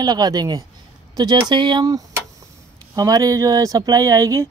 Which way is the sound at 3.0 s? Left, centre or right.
Right.